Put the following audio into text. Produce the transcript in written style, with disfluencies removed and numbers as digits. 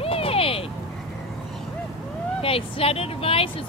Hey. Okay, set of devices.